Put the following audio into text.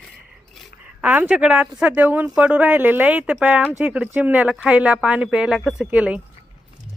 आमच्याकडे आता सध्या ऊन पडू राहिलेलं आहे. ते पाय आमच्या इकडे चिमण्याला खायला पाणी प्यायला कसं केलंय.